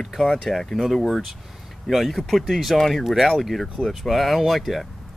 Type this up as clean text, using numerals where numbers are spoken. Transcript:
Contact. In other words, you know, you could put these on here with alligator clips, but I don't like that.